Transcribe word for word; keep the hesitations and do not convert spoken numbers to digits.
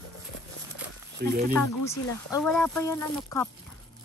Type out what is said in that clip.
Sa ilalim. Nagtatago sila. Ay, wala pa yan, ano, cup.